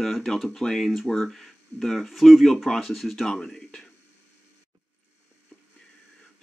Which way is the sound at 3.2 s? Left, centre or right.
Centre.